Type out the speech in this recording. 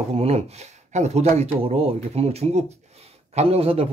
보면은 하나 도자기 쪽으로 이렇게 보면 중국 감정서들.